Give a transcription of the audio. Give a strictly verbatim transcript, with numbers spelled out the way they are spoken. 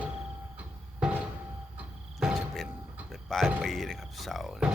น่าจะเป็นปลายปีนะครับเสา